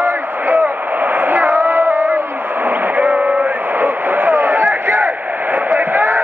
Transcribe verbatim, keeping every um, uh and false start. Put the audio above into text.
Znani.